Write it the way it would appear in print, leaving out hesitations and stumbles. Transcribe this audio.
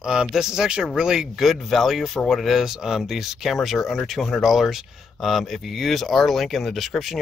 This is actually a really good value for what it is. These cameras are under $200. If you use our link in the description,